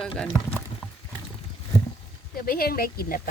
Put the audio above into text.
กัน จะไปเฮ็ดได้กินน่ะ